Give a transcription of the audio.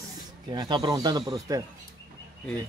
Que me estaba preguntando por usted. Sí.